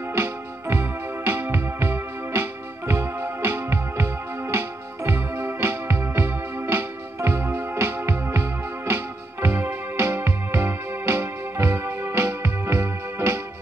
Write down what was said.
(no speech)